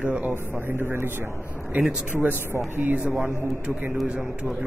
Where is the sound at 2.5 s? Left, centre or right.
Right.